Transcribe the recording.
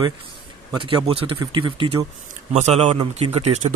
मतलब कि आप बोल सकते हो 50-50 जो मसाला और नमकीन का टेस्ट है।